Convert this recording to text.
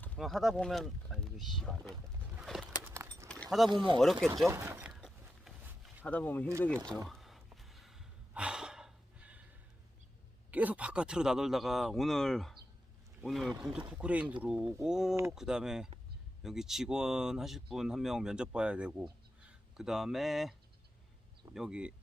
하다 보면, 아, 이거 씨, 안 되겠다. 하다 보면 어렵겠죠? 하다 보면 힘들겠죠. 계속 바깥으로 나돌다가 오늘 공투 포크레인 들어오고, 그 다음에 여기 직원 하실 분 한 명 면접 봐야 되고, 그 다음에 여기.